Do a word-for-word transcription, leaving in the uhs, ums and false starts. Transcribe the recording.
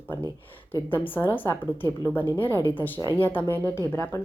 ઉપરની. તો એકદમ સરસ આપણું થેપલું બનીને રેડી થશે. અહીંયા તમે એને ઢેબરા પણ.